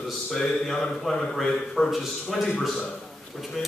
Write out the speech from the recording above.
The state, the unemployment rate approaches 20%, which means